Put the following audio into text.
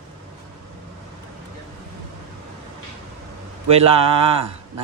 เวลา